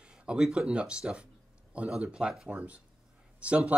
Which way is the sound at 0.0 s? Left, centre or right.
Centre.